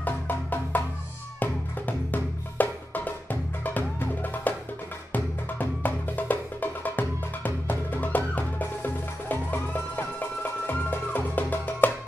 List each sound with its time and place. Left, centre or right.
0.0 s music: left